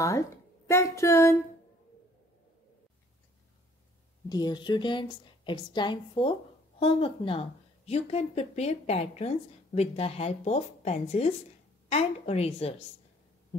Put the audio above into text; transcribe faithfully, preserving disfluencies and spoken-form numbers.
Pattern. Dear students, it's time for homework now. You can prepare patterns with the help of pencils and erasers.